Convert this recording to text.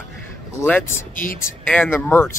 Let's Eat and the Mertz.